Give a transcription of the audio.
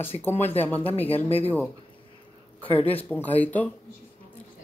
Así como el de Amanda Miguel, medio curly, esponjadito.